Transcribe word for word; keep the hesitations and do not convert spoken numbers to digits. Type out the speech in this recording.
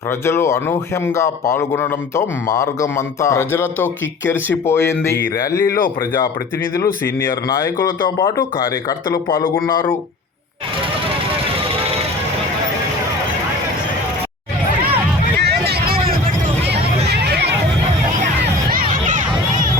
ప్రజలు అనూహ్యంగా పాల్గొనడంతో మార్గమంతా ప్రజలతో కిక్కిరిసిపోయింది. ఈ ర్యాలీలో ప్రజాప్రతినిధులు, సీనియర్ నాయకులతో పాటు కార్యకర్తలు పాల్గొన్నారు.